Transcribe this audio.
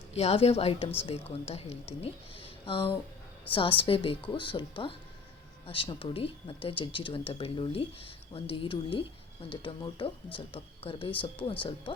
ಯಾವ್ಯಾವ ಐಟಮ್ಸ್ ಬೇಕು ಅಂತ ಹೇಳ್ತೀನಿ. ಸಾಸಿವೆ ಬೇಕು, ಸ್ವಲ್ಪ ಅರಿಶಿನ ಪುಡಿ ಮತ್ತು ಜಜ್ಜಿರುವಂಥ ಬೆಳ್ಳುಳ್ಳಿ, ಒಂದು ಈರುಳ್ಳಿ, ಒಂದು ಟೊಮೊಟೊ, ಒಂದು ಸ್ವಲ್ಪ ಕರಿಬೇವು ಸೊಪ್ಪು, ಒಂದು ಸ್ವಲ್ಪ.